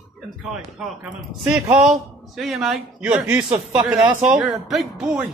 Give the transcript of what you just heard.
And Kyle, come in. See you, Kyle. See you, mate. You abusive fucking asshole. You're a big boy.